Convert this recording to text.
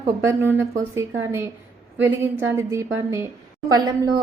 కొబ్బరి నూనె పోసి కానీ వెలిగించాలి దీపాన్ని. పళ్ళెంలో.